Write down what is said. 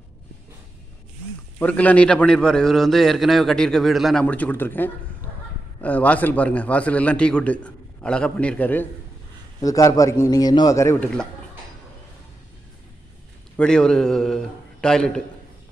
ஒர்க்கெல்லாம் நீட்டாக பண்ணியிருப்பார். இவர் வந்து ஏற்கனவே கட்டியிருக்க வீடெல்லாம் நான் முடித்து கொடுத்துருக்கேன். வாசல் பாருங்கள், வாசல் எல்லாம் டீ குட்டு அழகாக பண்ணியிருக்காரு. இது கார் பார்க்கிங், நீங்கள் இன்னோவா காரே விட்டுக்கலாம். வெளியே ஒரு டாய்லெட்டு.